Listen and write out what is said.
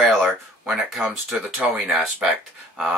Trailer when it comes to the towing aspect.